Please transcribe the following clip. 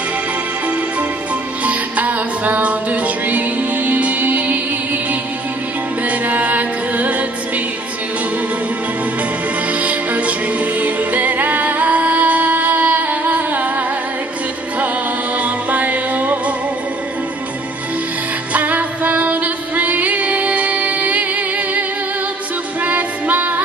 I found a dream that I could speak to, a dream that I could call my own. I found a thrill to press my